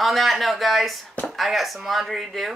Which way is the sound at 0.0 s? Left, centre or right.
Centre.